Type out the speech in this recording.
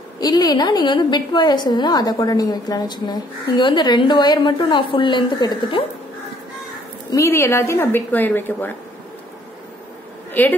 இல்லைன்னா நீங்கள் வந்து பிட் ஒயர்ஸ் இருந்ததுன்னா அதை கூட நீங்கள் வைக்கலாம்னு வச்சுக்கோங்க. இங்கே வந்து 2 ஒயர் மட்டும் நான் ஃபுல் லென்த்துக்கு எடுத்துட்டு மீதி எல்லாத்தையும் நான் பிட் ஒயர் வைக்க போகிறேன்.